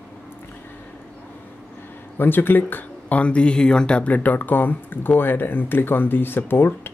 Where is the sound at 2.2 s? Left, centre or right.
Left.